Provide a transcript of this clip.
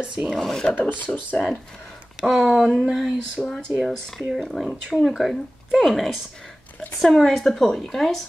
See, oh my god, that was so sad. Oh, nice. Latios Spirit Link Trainer card. Very nice. Let's summarize the pull, you guys.